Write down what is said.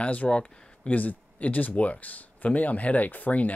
ASRock because it just works. For me, I'm headache free now.